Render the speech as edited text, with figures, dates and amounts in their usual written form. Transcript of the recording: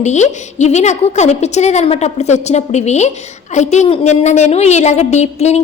ఇవి నాకు కనిపించలేదన్నమాట అప్పుడు తెచ్చినప్పుడు ఇవి. అయితే నిన్న నేను ఇలాగ డీప్ క్లీనింగ్.